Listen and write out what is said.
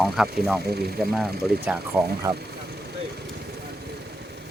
ครับที่น้องอุ๋งอิ๋งจะมาบริจาคของครับ